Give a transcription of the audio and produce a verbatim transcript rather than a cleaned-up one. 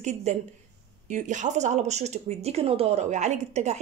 جدا، يحافظ على بشرتك ويديكي نضاره ويعالج التجاعيد.